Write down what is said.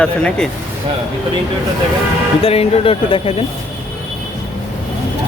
আছে নাকি? হ্যাঁ, ভিতরে ইন্টেরিয়রটা দেখেন। ভিতরে ইন্টেরিয়রটা একটু দেখাই দিন।